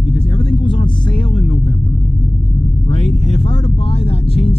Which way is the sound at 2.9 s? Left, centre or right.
Left.